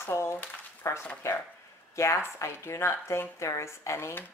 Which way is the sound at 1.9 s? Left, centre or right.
Left.